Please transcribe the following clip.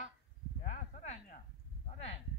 Ja, sådan ja. Sådan.